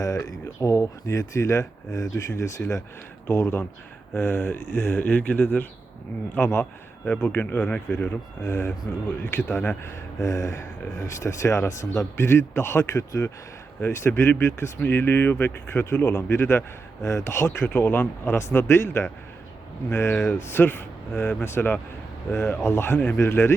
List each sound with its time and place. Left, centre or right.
0.0 s speech: left
9.8 s speech: left
13.8 s speech: left